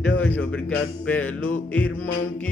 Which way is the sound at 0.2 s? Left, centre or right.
Centre.